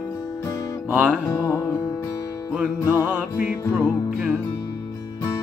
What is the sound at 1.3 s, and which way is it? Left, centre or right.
Music, left.